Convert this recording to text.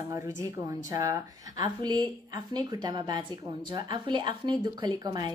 रुझेको हुन्छ, आफूले आफ्नै खुट्टामा बाँचेको हुन्छ, आफूले आफ्नै दुःखले कमाए।